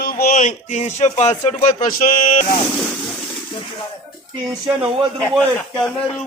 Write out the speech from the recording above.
रुपये, 365 रुपये प्रश्न, 390 रुपये, 91.